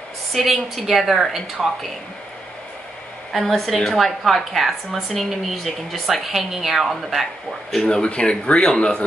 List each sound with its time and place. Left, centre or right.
0.3 s a woman's voice: centre
3.4 s a woman's voice: centre
7.7 s speech: centre